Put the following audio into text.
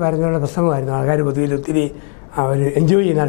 പറഞ്ഞുള്ള പ്രസംഗമായിരുന്നു. ആൾക്കാർ പൊതുവിൽ ഒത്തിരി അവർ എൻജോയ് ചെയ്യുന്ന.